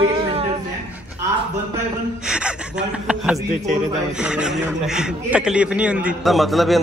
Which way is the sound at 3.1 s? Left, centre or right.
Centre.